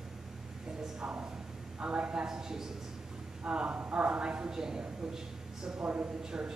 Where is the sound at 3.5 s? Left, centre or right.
Right.